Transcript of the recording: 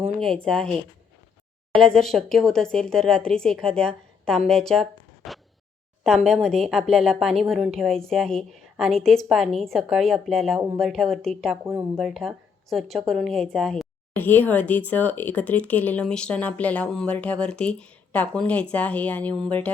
धुवून घ्यायचं आहे. त्याला जर शक्य होत असेल तर रात्रीच एखाद्या तांब्यामध्ये आपल्याला पाणी भरून ठेवायचे आहे आणि तेच पाणी सकाळी आपल्याला उंबरठ्यावरती टाकून उंबरठा स्वच्छ करून घ्यायचा आहे. हे हळदीचं एकत्रित केलेलं मिश्रण आपल्याला उंबरठ्यावरती टाकून घ्यायचं आहे आणि उंबरठ्या.